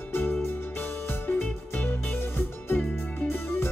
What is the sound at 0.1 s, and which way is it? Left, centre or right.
Music, left.